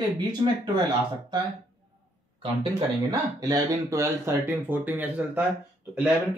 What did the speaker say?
के बीच में 12 आ सकता है। काउंटिंग करेंगे ना, 11 12 13 14 ऐसे चलता है, तो 11।